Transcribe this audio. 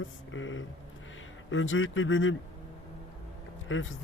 Öncelikle benim.